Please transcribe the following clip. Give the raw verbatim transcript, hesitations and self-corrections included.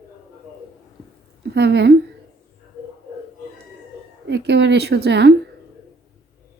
এভাবে একেবারে সোজা।